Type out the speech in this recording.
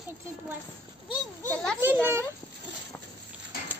Petite boîte. Celle-là, tu la veux?